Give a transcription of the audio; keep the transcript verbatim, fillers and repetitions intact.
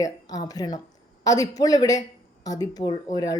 ആഭരണം അതിപ്പോൾ എവിടെ? അതിപ്പോൾ ഒരാൾ.